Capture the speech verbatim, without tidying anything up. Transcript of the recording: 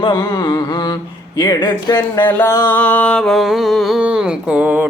எடுத்தென்ன லாபம்? கோ.